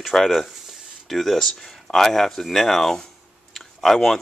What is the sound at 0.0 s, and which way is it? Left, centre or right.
Speech, centre.